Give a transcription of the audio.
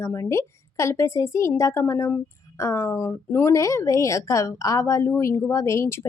అండి. కలిపేసేసి ఇందాక మనం నూనె ఆవాలు, ఇంగువ వేయించి.